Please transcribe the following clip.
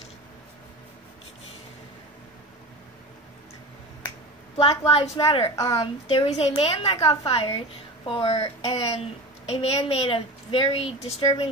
Black Lives Matter. There was a man that got fired for, and a man made a very disturbing